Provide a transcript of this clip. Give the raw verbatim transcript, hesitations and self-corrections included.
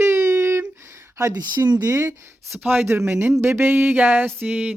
Hadi şimdi Spider-Man'in bebeği gelsin.